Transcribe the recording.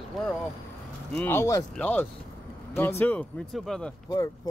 World. I was lost. Me too, brother. For